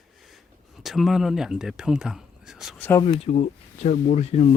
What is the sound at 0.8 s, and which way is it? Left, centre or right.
Speech, centre.